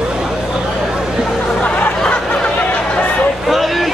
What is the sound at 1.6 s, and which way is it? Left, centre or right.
Music, left.